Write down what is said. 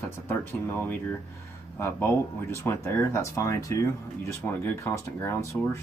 That's a 13 millimeter bolt. We just went there. That's fine too. You just want a good constant ground source.